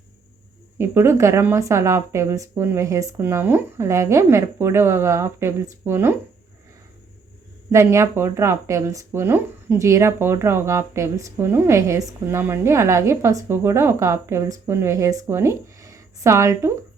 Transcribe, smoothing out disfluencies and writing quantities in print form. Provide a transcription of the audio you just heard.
ఇప్పుడు garam masala half table spoon వేసేసుకుందాము. అలాగే మిరప్పొడి ఒక half table spoon, ధనియా powder half table spoon, జీరా పౌడర్ ఒక half table spoon వేసేసుకుందామండి. అలాగే పసుపు కూడా ఒక half table spoon వేసేసుకొని సాల్ట్.